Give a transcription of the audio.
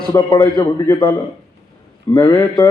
सुद्धा पडायच्या भूमिकेत आलं. नव्हे तर.